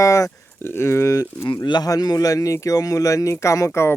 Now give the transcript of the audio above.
लहान मुलांनी किंवा मुलांनी कामं.